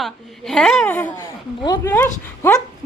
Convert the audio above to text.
হ্যাঁ, বদমাস হত।